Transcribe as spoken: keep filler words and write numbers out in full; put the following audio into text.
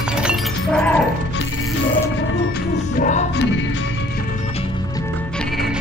Bad! Die Leute versuchen zu schlafen!